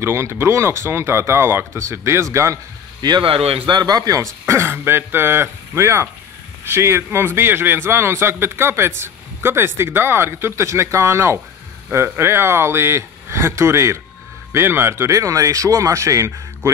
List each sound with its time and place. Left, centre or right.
0.0 s a man's voice: right
3.0 s a man's voice: right